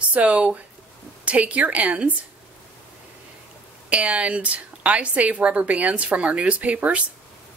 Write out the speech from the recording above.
So take your ends, and I save rubber bands from our newspapers.